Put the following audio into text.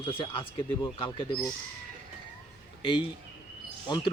বলতেছে আজকে দেব, কালকে দেব। এই।